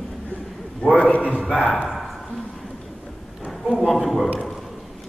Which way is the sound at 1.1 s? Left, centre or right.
Left.